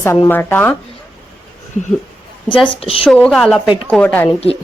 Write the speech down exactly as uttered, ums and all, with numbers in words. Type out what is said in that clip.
అన్నమాట, జస్ట్ షోగా అలా పెట్టుకోవటానికి.